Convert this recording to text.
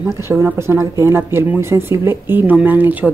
Que soy una persona que tiene la piel muy sensible y no me han hecho